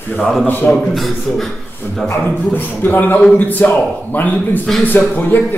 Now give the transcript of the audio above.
Spirale nach oben. So. Und das Spirale nach oben gibt es ja auch. Mein Lieblingsding ist ja Projekt.